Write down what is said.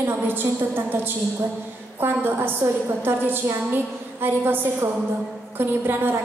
1985, quando a soli 14 anni arrivò secondo con il brano.